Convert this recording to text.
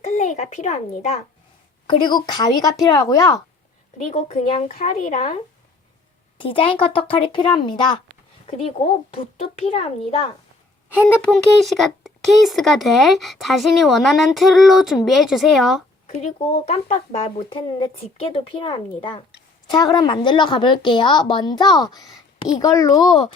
클레이가 필요합니다. 그리고 가위가 필요하고요. 그리고 그냥 칼이랑 디자인 커터 칼이 필요합니다. 그리고 붓도 필요합니다. 핸드폰 케이스가 될 자신이 원하는 틀로 준비해주세요. 그리고 깜빡 말 못했는데 집게도 필요합니다. 자, 그럼 만들러 가볼게요. 먼저 이걸로